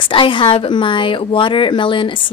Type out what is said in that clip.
Next, I have my watermelon.